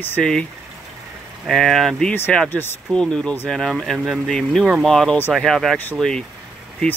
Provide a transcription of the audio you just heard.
And these have just pool noodles in them, and then the newer models I have actually